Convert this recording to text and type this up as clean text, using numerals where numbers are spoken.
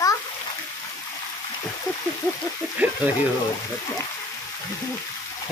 Ayun.